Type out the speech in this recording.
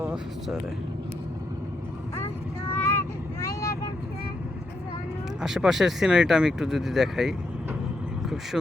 Sorry. আশেপাশের সিনারিটা আমি একটু যদি দেখাই, খুব সুন্দর।